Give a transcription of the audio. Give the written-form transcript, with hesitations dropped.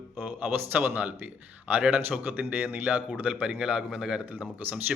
അവസ്ഥ വന്നാൽ ആര്യാടൻ ഷൗക്കത്തിന്റെ നില കൂടുതൽ പരിങ്ങലാകുമെന്ന കാര്യത്തിൽ നമുക്ക് സംശയം.